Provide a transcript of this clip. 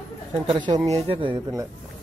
Center Xiaomi aja deh, lah.